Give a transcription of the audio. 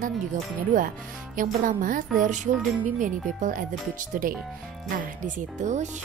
Juga punya dua. Yang pertama, there shouldn't be many people at the beach today. Nah, di situ.